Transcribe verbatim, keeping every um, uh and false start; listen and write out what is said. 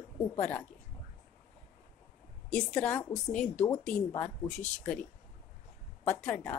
ऊपर आ गया। इस तरह उसने दो तीन बार कोशिश करी, पत्थर डाल।